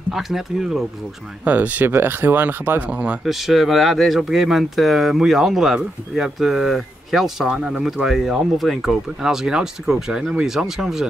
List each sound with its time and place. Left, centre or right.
0.1 s speech: centre
1.4 s speech: centre
3.3 s speech: centre